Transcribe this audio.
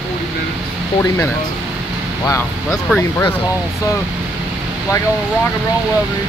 40 minutes. 40 minutes. Wow, that's pretty impressive. So, like on a rock and roll oven,